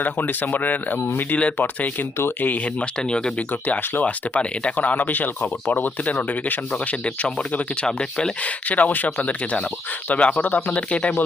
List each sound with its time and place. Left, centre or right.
0.0 s speech: left
2.8 s speech: centre
3.5 s speech: left
4.0 s speech: left
8.4 s speech: left